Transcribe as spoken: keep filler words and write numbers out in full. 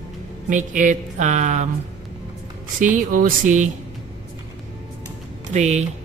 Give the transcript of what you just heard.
Make it um, C O C three.